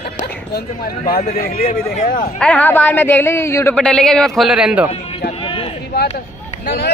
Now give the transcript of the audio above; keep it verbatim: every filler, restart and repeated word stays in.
बाद में देख लिया, अभी देखेगा। अरे हाँ बाद में देख लीजिए, यूट्यूब पर डलेगा, अभी मत खोलो, रहने दो। दूसरी बात।